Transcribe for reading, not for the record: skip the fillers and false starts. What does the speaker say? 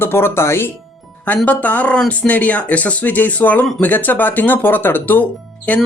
പുറത്തായി. 56 റൺസ് നേടിയ യശസ്വി ജയ്സ്വാളും മികച്ച ബാറ്റിംഗ് പുറത്തെടുത്തു.